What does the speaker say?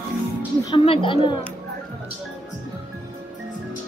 محمد أنا.